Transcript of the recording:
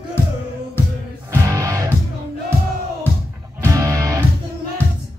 Girl, but you don't know. Nothing left.